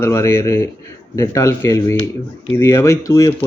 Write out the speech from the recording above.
வரையறு, Dettol கேள்வி. இது எவை தூய?